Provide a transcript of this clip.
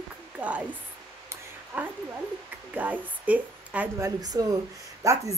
Guys? How do I look, guys? Eh? How do I look? So that is.